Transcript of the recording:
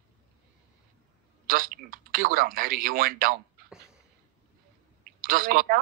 Just के कुरा भन्दाखेरि he went down just.